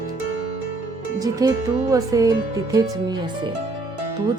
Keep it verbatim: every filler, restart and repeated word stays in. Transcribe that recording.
जिथे तू असेल तिथेच मी असेल. तूच.